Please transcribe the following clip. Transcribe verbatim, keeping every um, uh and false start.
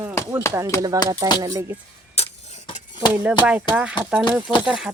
उलतान दिलं बघा ताईनं लगेच. पहिलं बायका हातानं पदर हात.